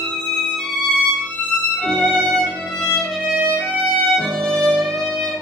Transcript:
(no speech)